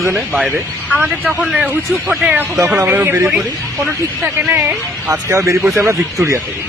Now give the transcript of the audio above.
বাইরে। আমাদের যখন হুচুক ফোটে এরকম তখন আমরা বেরিয়ে পড়ি। কোনো ঠিক থাকে না এর। আজকে আবার বেরিয়ে পড়েছি আমরা ভিক্টোরিয়া থেকে।